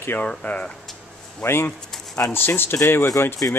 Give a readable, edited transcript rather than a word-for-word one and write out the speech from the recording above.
Your weighing, and since today we're going to be